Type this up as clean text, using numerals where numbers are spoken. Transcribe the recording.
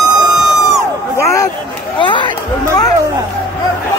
What? What? What?